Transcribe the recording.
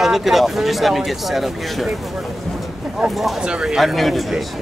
I'll look it up if you just let me get set up here. Sure. It's over here. I'm new to this.